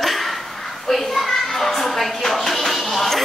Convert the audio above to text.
Uy, so thank you.